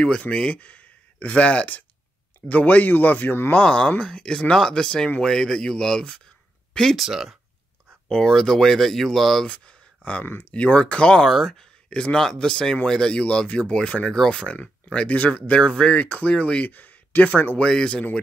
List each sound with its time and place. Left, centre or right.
0.2 s speech: left
3.6 s speech: centre
7.0 s speech: centre
8.1 s speech: centre
9.5 s a sound: left
10.5 s speech: left
11.2 s speech: centre; by 14.0 s left
14.0 s speech: centre
14.4 s speech: left
16.6 s speech: left
17.6 s speech: centre